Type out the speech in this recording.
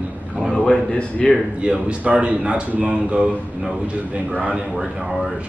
On the way this year. Yeah, we started not too long ago. You know, we just been grinding, working hard,